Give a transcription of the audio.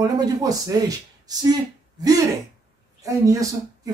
Problema de vocês. Se virem. É nisso que